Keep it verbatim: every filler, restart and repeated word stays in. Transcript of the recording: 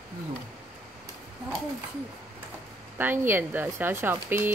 遥控器。单眼的小小兵。